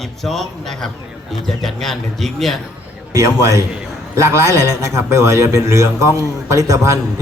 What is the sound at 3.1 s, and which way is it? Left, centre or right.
A man's voice, right.